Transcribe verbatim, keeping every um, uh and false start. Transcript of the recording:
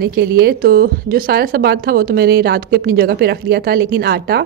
के लिए। तो जो सारा सामान था वो तो मैंने रात को अपनी जगह पे रख लिया था, लेकिन आटा।